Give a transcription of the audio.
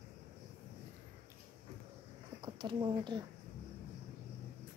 ఒక థర్మోమీటర్.